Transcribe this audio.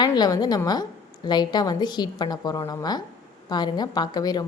பேனில் வந்து நம்ம லைட்டாக வந்து ஹீட் பண்ண போகிறோம். நம்ம பாருங்கள், பார்க்கவே ரொம்ப.